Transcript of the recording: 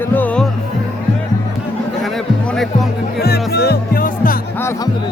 হলো এখানে অনেক কন্টেন্ট ক্রিয়েটর আছে। আলহামদুলিল্লাহ।